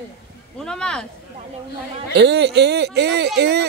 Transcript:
Uno más.